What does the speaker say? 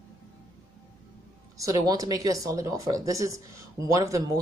So they want to make you a solid offer. This is one of the most